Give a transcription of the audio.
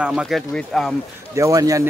Market with the one ya.